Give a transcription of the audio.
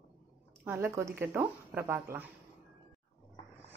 நல்லா கொதிக்கட்டும், அப்புறம் பார்க்கலாம்.